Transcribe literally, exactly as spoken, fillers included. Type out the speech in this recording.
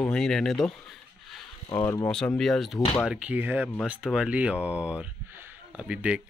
वहीं रहने दो। और मौसम भी आज धूप आ रखी है मस्त वाली। और अभी देख।